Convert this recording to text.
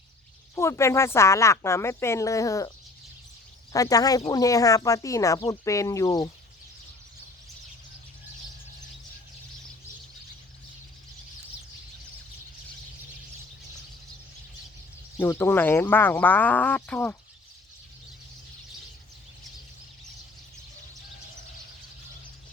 พูดเป็นภาษาหลักนะไม่เป็นเลยเหอะ ถ้าจะให้พูดเฮฮาปาร์ตี้นะพูดเป็นอยู่ อยู่ตรงไหนบ้างบ้าท่อ